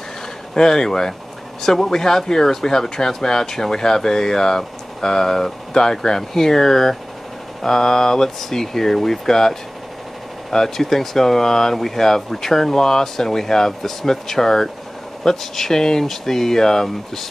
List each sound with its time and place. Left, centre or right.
0.6 s speech: centre